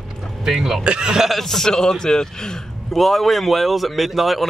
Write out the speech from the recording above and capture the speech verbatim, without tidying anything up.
Being locked. Sorted. Why are we in Wales at midnight on